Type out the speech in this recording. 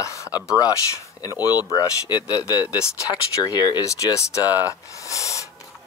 A brush, an oil brush. This texture here is just